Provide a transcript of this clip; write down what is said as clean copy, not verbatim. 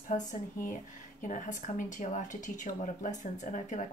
Person here, you know, has come into your life to teach you a lot of lessons. And I feel like